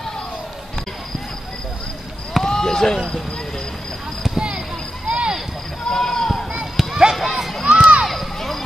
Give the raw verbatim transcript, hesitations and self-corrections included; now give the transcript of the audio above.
Gece.